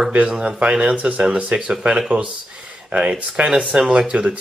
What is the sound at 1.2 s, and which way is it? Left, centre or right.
Speech, centre.